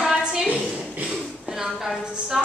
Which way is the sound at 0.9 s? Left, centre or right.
Right.